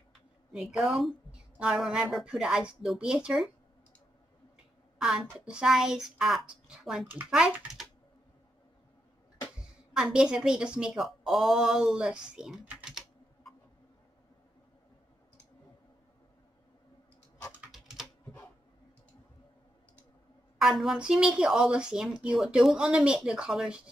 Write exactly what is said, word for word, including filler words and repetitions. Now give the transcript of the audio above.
There you go. Now remember, put it as Lobator and put the size at twenty-five. And basically just make it all the same. And once you make it all the same, you don't want to make the colors the